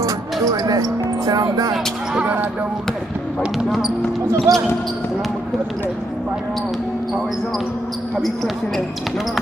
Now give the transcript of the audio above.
Doing that till I'm done. And then I double back. Are you dumb? And I'm because of that. Fire on, always on. I be clutching that. No.